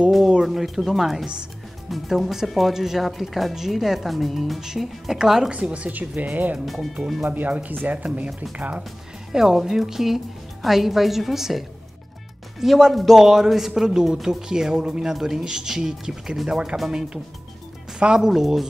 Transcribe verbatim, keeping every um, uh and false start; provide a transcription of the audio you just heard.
E tudo mais. Então você pode já aplicar diretamente. É claro que se você tiver um contorno labial e quiser também aplicar, é óbvio que aí vai de você. E eu adoro esse produto, que é o iluminador em stick, porque ele dá um acabamento fabuloso.